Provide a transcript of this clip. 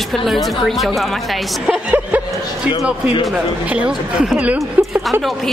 Just put loads of Greek yogurt on my face. She's not peeling it. Hello. Hello. I'm not peeling.